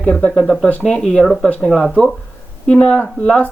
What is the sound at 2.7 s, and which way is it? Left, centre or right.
Speech, left.